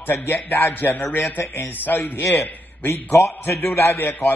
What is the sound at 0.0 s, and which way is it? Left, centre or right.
A man's voice, left.